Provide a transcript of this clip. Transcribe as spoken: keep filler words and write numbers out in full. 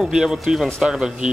We'll be able to even start the